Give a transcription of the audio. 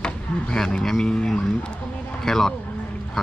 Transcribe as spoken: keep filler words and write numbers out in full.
หมูแผ่นอย่างเงี้ยมีเหมือนแครอท